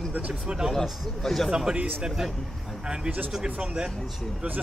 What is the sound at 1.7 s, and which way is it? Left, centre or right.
Speech, right.